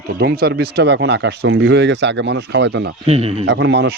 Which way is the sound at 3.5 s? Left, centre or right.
Right.